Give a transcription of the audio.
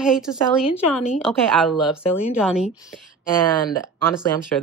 Hate to Cely and Johnny. Okay, I love Cely and Johnny. And honestly, I'm sure